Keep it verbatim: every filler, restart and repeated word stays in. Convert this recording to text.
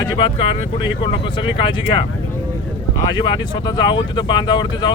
अजिबात कारण कुठे हे करू नका, सगळी काळजी घ्या अजिबात. आणि स्वतः जाऊन तिथं बांधावरती जाऊन.